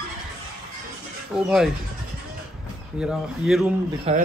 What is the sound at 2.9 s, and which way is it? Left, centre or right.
Speech, centre.